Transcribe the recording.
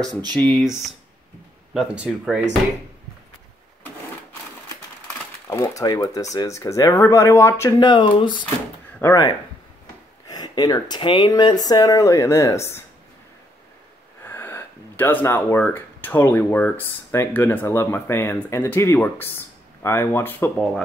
Some cheese. Nothing too crazy. I won't tell you what this is because everybody watching knows. All right. Entertainment center. Look at this. Does not work. Totally works. Thank goodness I love my fans. And the TV works. I watched football last